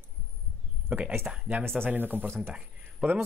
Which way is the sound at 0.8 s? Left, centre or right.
Right.